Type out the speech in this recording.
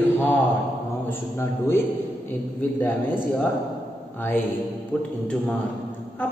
Hard. No, you should not do it. It will damage your eye. Put into mark.